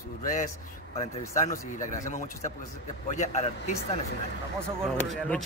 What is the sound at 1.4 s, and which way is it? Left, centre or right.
A man's voice, left.